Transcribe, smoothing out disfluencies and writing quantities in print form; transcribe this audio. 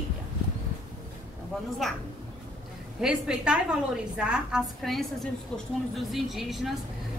Então vamos lá. Respeitar e valorizar as crenças e os costumes dos indígenas.